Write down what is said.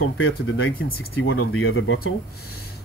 Compared to the 1961 on the other bottle.